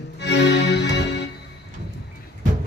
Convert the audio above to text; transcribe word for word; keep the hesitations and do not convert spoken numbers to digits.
(no speech)